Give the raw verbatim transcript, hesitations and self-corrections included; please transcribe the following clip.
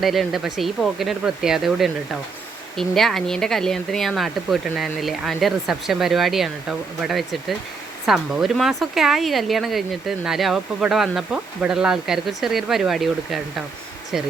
ഉണ്ട്. പക്ഷേ ഈ പോക്കിനൊരു പ്രത്യേകത കൂടി ഉണ്ട് കേട്ടോ. എന്റെ അനിയന്റെ കല്യാണത്തിന് ഞാൻ നാട്ടിൽ പോയിട്ടുണ്ടായിരുന്നില്ലേ, അതിന്റെ റിസപ്ഷൻ പരിപാടിയാണ് കേട്ടോ ഇവിടെ വെച്ചിട്ട്. സംഭവം ഒരു മാസമൊക്കെ ആയി കല്യാണം കഴിഞ്ഞിട്ട്. എന്നാലും അവ ഇപ്പോൾ ഇവിടെ വന്നപ്പോൾ ഇവിടെയുള്ള ആൾക്കാർക്ക് ഒരു ചെറിയൊരു പരിപാടി കൊടുക്കുകയാണ് കേട്ടോ. ചെറിയ.